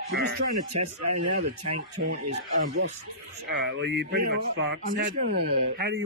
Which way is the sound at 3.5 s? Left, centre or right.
Right.